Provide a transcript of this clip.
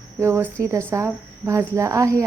व्यवस्थित असा भाजला आहे.